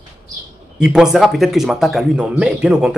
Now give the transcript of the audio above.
Il pensera peut-être que je m'attaque à lui, non, mais bien au contraire.